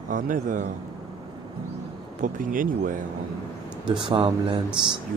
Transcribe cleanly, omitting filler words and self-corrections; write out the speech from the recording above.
Are never popping anywhere on the farmlands. You.